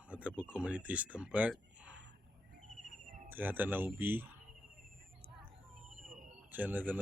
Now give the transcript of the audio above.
Ataupun komuniti setempat tengah tanam ubi. Macam mana tanam.